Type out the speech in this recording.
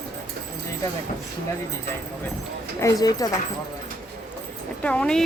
এই যে এটা দেখেন, সিনারি ডিজাইন হবে। এই যে এটা দেখেন, এটা অনেক।